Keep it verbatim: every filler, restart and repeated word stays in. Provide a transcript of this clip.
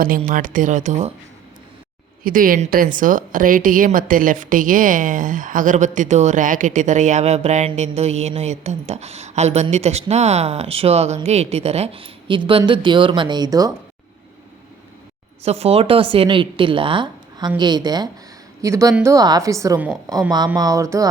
Opening ಮಾಡ್ತಿರೋದು. ಇದು entrance. ರೈಟಿಗೆ ಮತ್ತು ಲೆಫ್ಟಿಗೆ ಅಗರಬತ್ತಿದು ರ್ಯಾಕ್ ಇಟ್ಟಿದ್ದಾರೆ, ಯಾವ್ಯಾವ ಬ್ರ್ಯಾಂಡಿಂದು ಏನು ಎತ್ತಂತ ಅಲ್ಲಿ ಬಂದಿದ ತಕ್ಷಣ ಶೋ ಆಗಂಗೆ ಇಟ್ಟಿದ್ದಾರೆ. ಇದು ಬಂದು ದೇವ್ರ ಮನೆ ಇದು. ಸೊ ಫೋಟೋಸ್ ಏನು ಇಟ್ಟಿಲ್ಲ, ಹಾಗೆ ಇದೆ. ಇದು ಬಂದು ಆಫೀಸ್ ರೂಮು, ಮಾಮ ಅವ್ರದ್ದು.